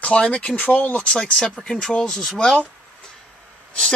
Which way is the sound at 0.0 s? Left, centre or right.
Centre.